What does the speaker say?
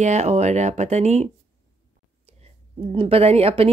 है और पता नहीं अपनी।